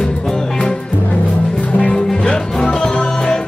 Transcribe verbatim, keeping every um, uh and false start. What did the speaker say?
Fine. Jambalaya.